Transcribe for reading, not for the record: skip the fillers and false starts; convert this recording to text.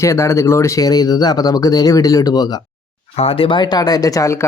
എന്നാണ് നിങ്ങളോട് ഷെയർ ചെയ്യുന്നത്. അപ്പോൾ നമുക്ക് നേരെ വീഡിയോയിലോട്ട് പോകാം. ആദ്യമായിട്ടാണ് എന്റെ ചാനൽ.